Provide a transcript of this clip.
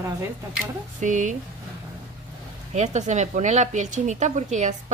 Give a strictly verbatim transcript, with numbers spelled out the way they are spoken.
Vez, ¿te acuerdas? Sí. Hasta se me pone la piel chinita porque ya es.